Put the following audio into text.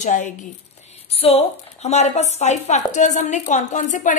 जाएगी। सो हमारे पास 5 फैक्टर्स हमने कौन कौन से पढ़े?